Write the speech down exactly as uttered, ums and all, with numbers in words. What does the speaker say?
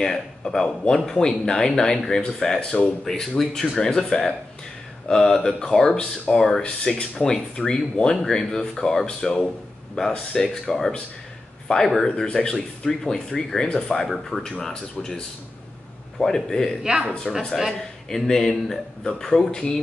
At about one point nine nine grams of fat, so basically two grams of fat. Uh, the carbs are six point three one grams of carbs, so about six carbs. Fiber, there's actually three point three grams of fiber per two ounces, which is quite a bit Yeah, for the serving size. Good. And then the protein.